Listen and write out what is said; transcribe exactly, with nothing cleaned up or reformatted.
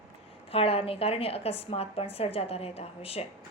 ખાડાને કારણે અકસ્માત પણ સર્જાતા રહેતા હોય છે.